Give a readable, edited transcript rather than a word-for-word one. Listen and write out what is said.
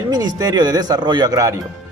El Ministerio de Desarrollo Agrario.